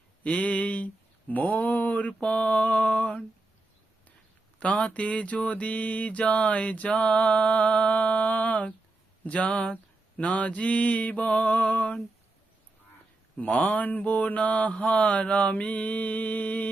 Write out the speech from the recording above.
এই মোর পণ। তাতে যদি যায় যাক, যাক না জীবন, মানব না হার আমি।